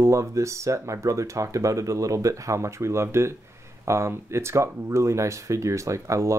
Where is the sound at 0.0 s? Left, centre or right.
Right.